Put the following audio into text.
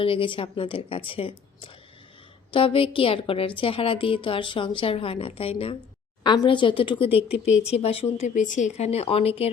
লেগেছে আপনাদের কাছে। তবে কি আর করার, চেহারা দিয়ে তো আর সংসার হয় না, তাই না? আমরা যতটুকু দেখতে পেয়েছি বা শুনতে পেয়েছি, এখানে অনেকের।